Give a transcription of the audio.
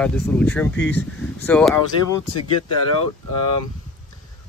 This little trim piece. So I was able to get that out.